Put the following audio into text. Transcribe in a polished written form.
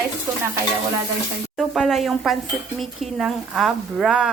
Ko na kaya wala daw siya. Ito pala yung pansit Mickey ng Abra.